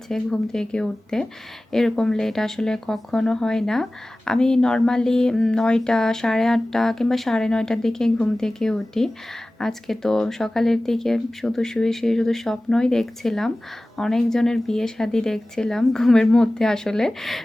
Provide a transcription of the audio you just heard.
ঘুম থেকে উঠতে। এরকম লেট আসলে কখনো হয় না। আমি নর্মালি 9টা, 8:30 কিংবা 9:30টার দিকে ঘুম থেকে উঠি। আজকে তো সকালের দিকে শুধু শুয়ে শুয়ে শুধু স্বপ্নই দেখছিলাম, অনেকজনের বিয়ে শাদী দেখছিলাম ঘুমের মধ্যে আসলে।